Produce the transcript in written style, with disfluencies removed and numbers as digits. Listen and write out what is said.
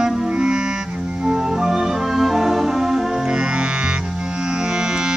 (no speech)